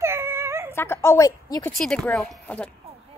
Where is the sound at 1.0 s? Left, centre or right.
Centre.